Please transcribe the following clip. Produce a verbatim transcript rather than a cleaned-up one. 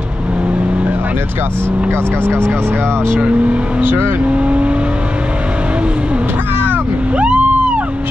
Ja, und jetzt Gas. Gas, Gas, Gas, Gas. Ja, schön. Schön. Bam!